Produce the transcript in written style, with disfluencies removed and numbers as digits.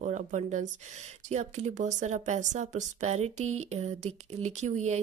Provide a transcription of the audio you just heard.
For abundance. जी आपके लिए बहुत सारा पैसा, प्रॉस्पेरिटी लिखी हुई है।